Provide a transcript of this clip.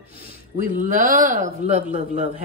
We love, love, love, love.